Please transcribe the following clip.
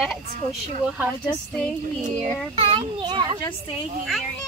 So she will have to stay here. Just stay here.